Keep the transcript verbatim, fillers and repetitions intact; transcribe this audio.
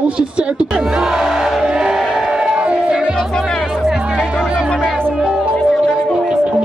Certo.